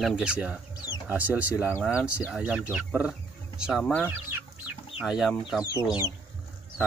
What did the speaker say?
Guys ya, hasil silangan si ayam joper sama ayam kampung.